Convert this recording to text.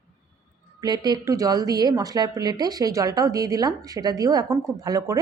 প্লেটে একটু জল দিয়ে মশলার প্লেটে সেই জলটাও দিয়ে দিলাম, সেটা দিয়েও এখন খুব ভালো করে।